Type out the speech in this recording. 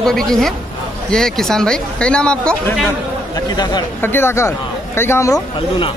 रुपये बिकी है। ये है किसान भाई, कई नाम आपको? लक्की धाकड़। लक्की धाकड़। कई गाँव रो? हल्दूना।